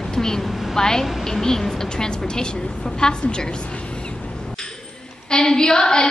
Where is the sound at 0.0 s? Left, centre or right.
Centre.